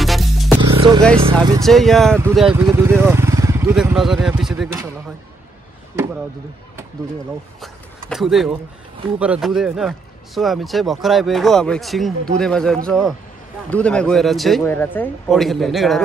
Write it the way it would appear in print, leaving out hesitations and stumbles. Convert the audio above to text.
So guys, हामी चाहिँ यहाँ दुधे आइपुग्यो। दुधे हो, दुधेको नजर यहाँ पछि देख्दैछ होला खै। ऊ पर हो दुधे, दुधे होला हौ, दुधे हो, ऊ पर दुधे होइन। सो हामी चाहिँ भर्खर आइपुगेको, अब एकछिन दुधेमा जान्छ हो। दुधेमा गएर चाहिँ पौडी खेल्ने होइन केटाहरू।